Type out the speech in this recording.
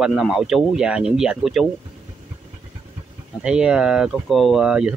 Quanh mộ chú và những di ảnh của chú. Thấy có cô vừa.